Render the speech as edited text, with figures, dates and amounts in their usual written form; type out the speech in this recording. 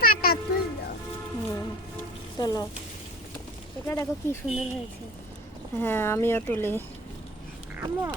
পাতা তুললো। চলো। এটা দেখো কি সুন্দর হয়েছে। হ্যাঁ, আমিও তুলি।